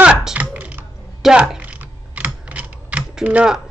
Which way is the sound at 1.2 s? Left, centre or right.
Centre.